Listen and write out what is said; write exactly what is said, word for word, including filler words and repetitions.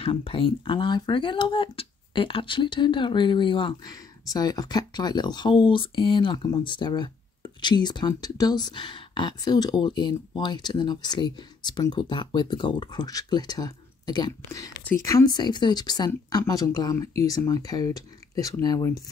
Hand paint, and I friggin' love it. It actually turned out really, really well. So I've kept like little holes in like a Monstera cheese plant does, uh, filled it all in white, and then obviously sprinkled that with the Gold Crush glitter again. So you can save thirty percent at Madam Glam using my code Little Nail Room.